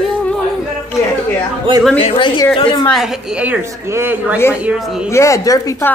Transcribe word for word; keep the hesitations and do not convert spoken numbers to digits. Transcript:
Yeah, yeah. Wait, let me and right here. Show them my ears. Yeah, you like yeah. my ears? Yeah. Yeah, Derpy Pie.